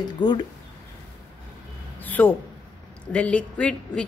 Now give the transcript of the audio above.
Good soap. The liquid which